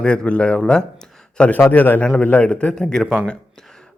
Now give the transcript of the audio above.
வில்லாவில், sorry, சாதியாத் ஐலாண்டில் villa எடுத்து தங்கியிருப்பாங்க.